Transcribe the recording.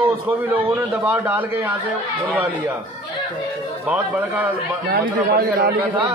उसको भी लोगों ने दबाव डाल के यहाँ से बुलवा लिया। बहुत बड़ा मतलब बढ़िया लड़का था।